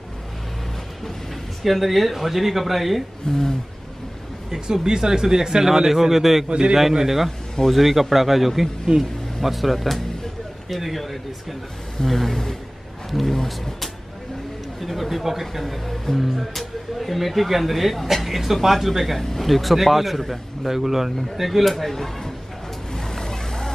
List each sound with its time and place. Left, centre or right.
1.6 s speech: centre
3.3 s speech: centre
4.8 s speech: right
7.2 s speech: centre
8.9 s speech: right
9.4 s speech: centre
14.8 s speech: centre
22.9 s vehicle: centre